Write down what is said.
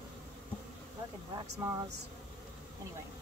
Fucking wax moths. Anyway.